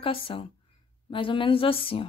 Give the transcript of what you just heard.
Marcação. Mais ou menos assim, ó.